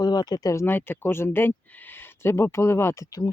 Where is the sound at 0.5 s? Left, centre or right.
Left.